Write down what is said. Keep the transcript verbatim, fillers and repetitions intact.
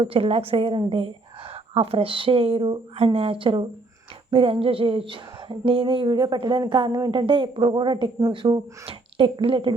చిల్లాక్స్ అయ్యారంటే ఆ fresh air, ఆ నేచరు మీరు ఎంజాయ్ చేయొచ్చు. నేను ఈ వీడియో పెట్టడానికి కారణం ఏంటంటే, ఎప్పుడు కూడా tech news, tech related.